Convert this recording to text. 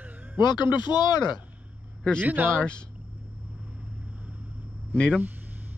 Welcome to Florida. Here's some pliers. Need them?